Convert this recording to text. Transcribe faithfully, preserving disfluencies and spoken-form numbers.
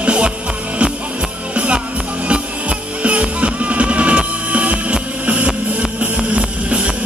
ปวดขันเพราะกลัวลูกหลานต้องลงวัฒนธรรม